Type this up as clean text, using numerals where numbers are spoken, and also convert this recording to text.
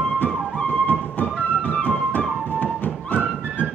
(no speech)